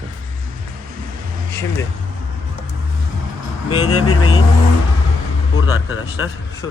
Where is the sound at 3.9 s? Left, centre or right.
Left.